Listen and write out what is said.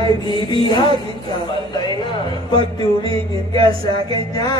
Ay bibihagin ka. Pag tumingin ka sa kanya.